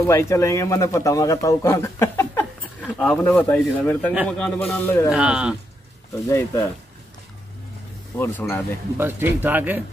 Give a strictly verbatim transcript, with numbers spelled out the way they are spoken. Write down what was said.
भाई चलेंगे, मैंने पता मैं ताऊ कहाँ का। आपने बताई थी ना मेरे तक मकान बनाने लग रहा है। हाँ। तो जाई तो और सुना दे। बस ठीक ठाक है।